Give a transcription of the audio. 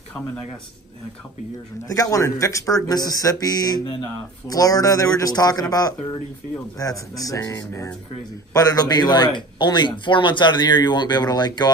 Coming, I guess, in a couple years or next They got one in Vicksburg, Mississippi, and then Florida. They were just talking about 30 fields. That's insane, man. That's crazy. But it'll be like only 4 months out of the year you won't be able to like go